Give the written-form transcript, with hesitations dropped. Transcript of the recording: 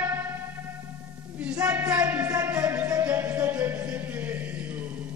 Mizete, mizete, mizete, mizete, mizete.